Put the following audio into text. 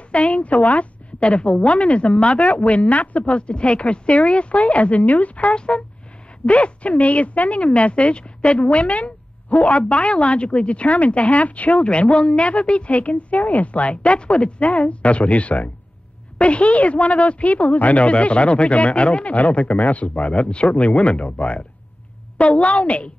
Saying to us that if a woman is a mother, we're not supposed to take her seriously as a news person? This, to me, is sending a message that women who are biologically determined to have children will never be taken seriously. That's what it says. That's what he's saying. But he is one of those people who's in I know that, but I don't think the masses buy that, and certainly women don't buy it. Baloney.